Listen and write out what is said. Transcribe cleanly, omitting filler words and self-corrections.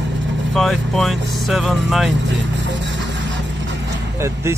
5.790 at this